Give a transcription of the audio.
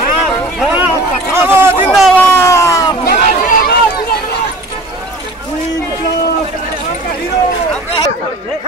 জিন্দাবাদ।